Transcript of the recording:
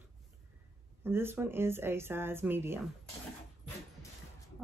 And this one is a size medium.